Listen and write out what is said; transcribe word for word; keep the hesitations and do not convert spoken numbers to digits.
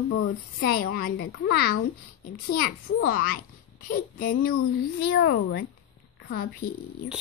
Birds stay on the ground and can't fly. Take the New Zealand copy.